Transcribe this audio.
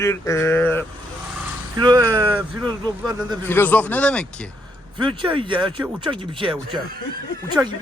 Filozoflar ne de Filozof ne demek ki? Şey, uçak gibi şey uçak. Uçak gibi.